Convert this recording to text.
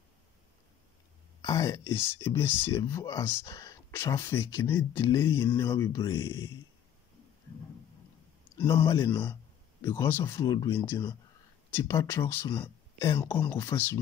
A ɛbɛ serve as traffic ne delay nneɛma bebree. Normally no, because of road wei nti no, tipper trucks no ɛnkɔ nkɔfa.